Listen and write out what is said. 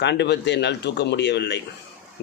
காண்டீபத்தை என்னால் தூக்க முடியவில்லை.